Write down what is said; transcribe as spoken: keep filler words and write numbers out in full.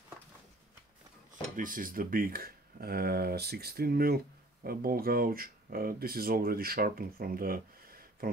So this is the big uh, sixteen mil uh, ball gouge. Uh, this is already sharpened from the from.